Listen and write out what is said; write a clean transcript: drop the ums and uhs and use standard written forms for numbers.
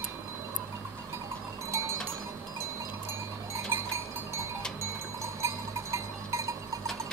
(no speech)